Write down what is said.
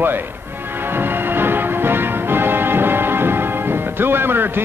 Play. The two amateur teams.